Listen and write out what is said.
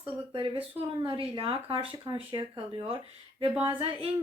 Hastalıkları ve sorunlarıyla karşı karşıya kalıyor ve bazen en